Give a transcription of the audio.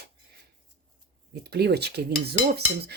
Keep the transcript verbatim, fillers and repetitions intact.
Від плівочки він зовсім.